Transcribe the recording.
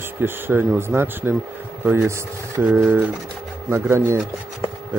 Przyspieszeniu znacznym. To jest nagranie.